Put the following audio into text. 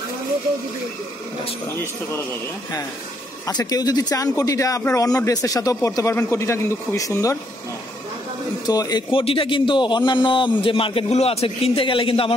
হ্যাঁ, আচ্ছা, কেউ যদি চান কোটিটা আপনার অন্য ড্রেসের সাথেও পরতে পারবেন। কোটিটা কিন্তু খুবই সুন্দর। তো এই কোটিটা কিন্তু অন্যান্য যে মার্কেটগুলো আছে কিনতে গেলে কিন্তু আমার